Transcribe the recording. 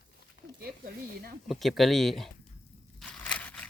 เก็บกะหรี่นะ ผู้เก็บกะหรี่